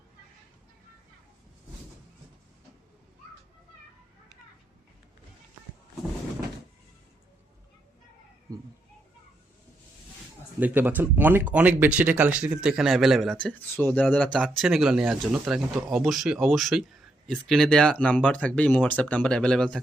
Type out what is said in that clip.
দেখতে পাচ্ছেন অনেক অনেক বেডশিটের কালেকশন কিন্তু এখানে অ্যাভেলেবেল আছে। সো যারা যারা চাচ্ছেন এগুলো নেওয়ার জন্য, তারা কিন্তু অবশ্যই অবশ্যই স্ক্রিনে দেওয়া নাম্বার থাকবে, imo WhatsApp number available থাকবে।